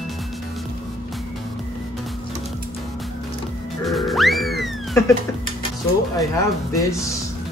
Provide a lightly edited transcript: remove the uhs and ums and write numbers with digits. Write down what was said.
So I have this.